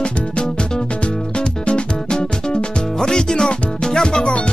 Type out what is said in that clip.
Original Kiambogo.